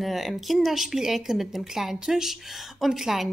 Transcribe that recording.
Kinderspielecke mit einem kleinen Tisch und kleinen